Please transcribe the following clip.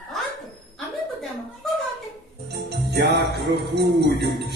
Хати, а ми будемо ховати. Я крокую.